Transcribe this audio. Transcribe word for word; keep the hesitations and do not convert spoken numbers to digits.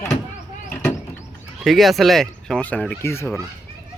ঠিকই আছে লে, সমস্যা নেই, ওটা কিছু হবে না।